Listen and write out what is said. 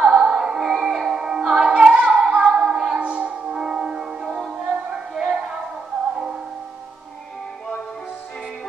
Like me, I am an avalanche. You'll never get out alive. What you see.